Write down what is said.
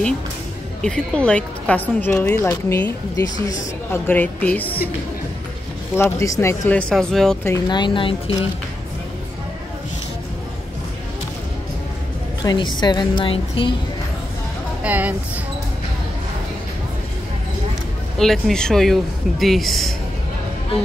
If you collect custom jewelry like me, this is a great piece. Love this necklace as well, $39.90, $27.90. And let me show you this.